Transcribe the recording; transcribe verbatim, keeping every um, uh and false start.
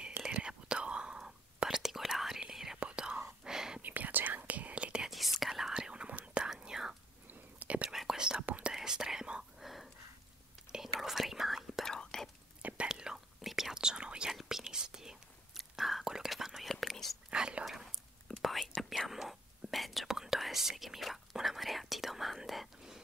Le reputo particolari, li reputo... Mi piace anche l'idea di scalare una montagna e per me questo appunto è estremo e non lo farei mai, però è, è bello, mi piacciono gli alpinisti, ah, quello che fanno gli alpinisti. Allora, poi abbiamo Beggio punto S che mi fa una marea di domande.